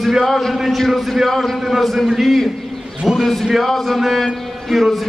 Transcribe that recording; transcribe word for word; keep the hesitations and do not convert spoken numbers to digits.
Зв'яжете чи розв'яжете на землі, буде зв'язане і розв'язане.